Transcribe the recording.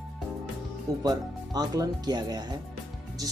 ऊपर आकलन किया गया है।